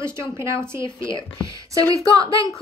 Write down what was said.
Jumping out here for you. So we've got then.